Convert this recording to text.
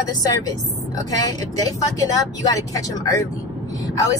The service, okay? If they fucking up, you got to catch them early. I always